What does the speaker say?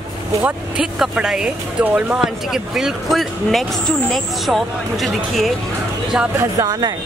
बहुत थिक कपड़ा है। डोलमा आंटी के बिल्कुल next to next shop मुझे दिखी है जहाँ पे खजाना है।